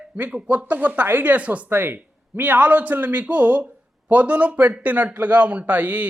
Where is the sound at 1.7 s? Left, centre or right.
Right.